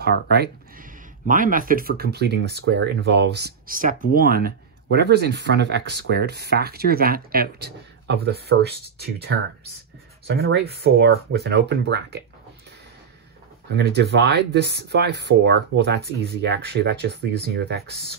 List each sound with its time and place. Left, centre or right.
0.0 s speech: right
13.7 s speech: right